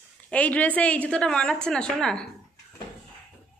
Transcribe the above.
এই ড্রেসে এই জুতোটা মানাচ্ছে না সোনা।